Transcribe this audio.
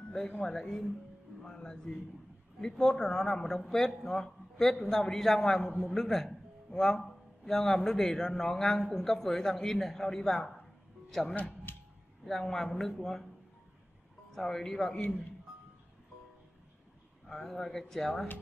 Đây không phải là in mà là gì? List post là nó nằm ở trong page đúng không? Page chúng ta phải đi ra ngoài một một nước này đúng không? Ra ngoài một nước để nó ngang cùng cấp với thằng in này, sau đi vào chấm này, ra ngoài một nước đúng không? Sau đấy đi vào in. Đấy, rồi gạch chéo này.